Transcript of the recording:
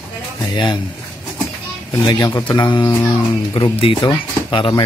Ayan. Nilagyan ko to ng groove dito para may